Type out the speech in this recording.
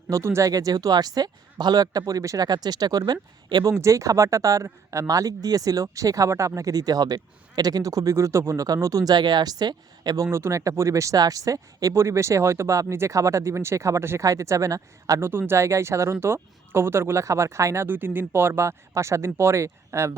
নতুন জায়গায় যেহেতু আসছে, ভালো একটা পরিবেশে রাখার চেষ্টা করবেন এবং যেই খাবারটা তার মালিক দিয়েছিল সেই খাবারটা আপনাকে দিতে হবে। এটা কিন্তু খুবই গুরুত্বপূর্ণ, কারণ নতুন জায়গায় আসছে এবং নতুন একটা পরিবেশে আসছে। এই পরিবেশে হয়তো বা আপনি যে খাবারটা দিবেন সেই খাবারটা সে খাইতে চাবে না। আর নতুন জায়গায় সাধারণত কবুতরগুলো খাবার খায় না, 2-3 দিন পর বা 5-7 দিন পরে।